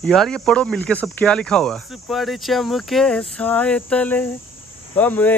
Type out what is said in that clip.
यार ये पढ़ो मिलके सब क्या लिखा हुआ है। परचम के साए तले हम।